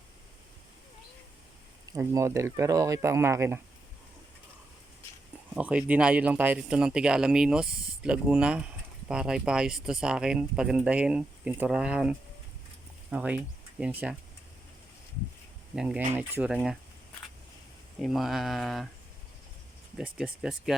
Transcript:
Old model. Pero okay pa ang makina. Okay, dinayo lang tayo rito ng tiga Alaminos, Laguna, para ipaayos to sa akin, pagandahin, pinturahan. Okay, yan siya. Yan, ganyan na itsura niya. May mga gas gas gas gas.